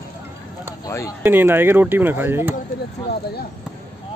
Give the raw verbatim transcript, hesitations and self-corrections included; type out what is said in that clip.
भाई। नींद आएगी, रोटी भी ना खाई जाएगी।